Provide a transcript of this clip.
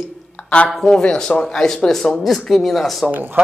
A convenção, a expressão discriminação.